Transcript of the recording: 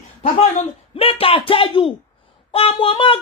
Papa, no, make I tell you. Ọmọ.